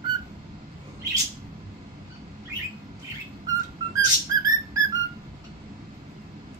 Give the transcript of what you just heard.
(no speech)